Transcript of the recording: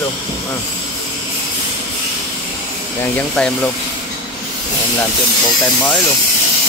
Luôn. Đang dán tem luôn. Em làm cho một bộ tem mới luôn.